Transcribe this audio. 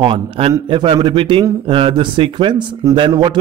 on. And if I'm repeating this sequence, then what